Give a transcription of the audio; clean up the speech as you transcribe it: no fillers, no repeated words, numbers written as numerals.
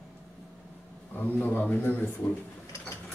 I'm never my memory full.